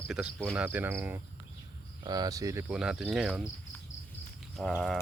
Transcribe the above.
Pitas po natin ang sili po natin ngayon.